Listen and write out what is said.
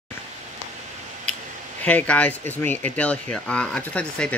Hey guys, it's me, Adele here. I'd just like to say that.